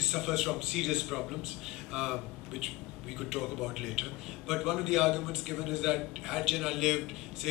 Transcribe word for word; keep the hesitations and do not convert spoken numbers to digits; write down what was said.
Suffers from serious problems, uh, which we could talk about later. But one of the arguments given is that had Jinnah lived, say,